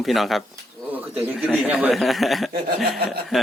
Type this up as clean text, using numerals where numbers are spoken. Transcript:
พี่น้องครับ โอ้คือแต่ยังกินดีแฮงเว้ย